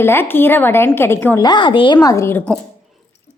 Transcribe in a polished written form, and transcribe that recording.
கீரை வடைன்னு கிடைக்கும்ல, அதே மாதிரி இருக்கும்.